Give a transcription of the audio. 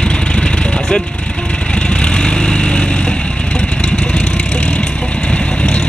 I said.